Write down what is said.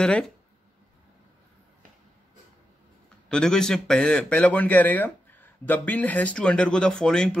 Right. तो देखो इसमें पहला पॉइंट क्या रहेगा, the bill has to undergo the following।